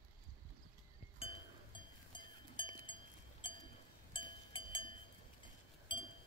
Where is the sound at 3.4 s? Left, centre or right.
Centre.